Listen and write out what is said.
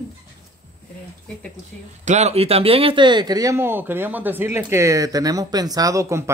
Este cuchillo. Claro, y también queríamos decirles que tenemos pensado compartir.